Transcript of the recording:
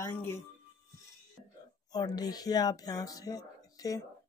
आएंगे। और देखिए आप यहाँ से इसे।